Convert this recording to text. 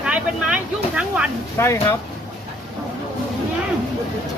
ขายเป็นไม้ยุ่งทั้งวัน ใช่ครับ